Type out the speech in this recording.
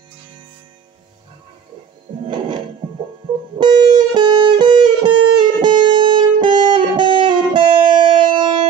(no speech)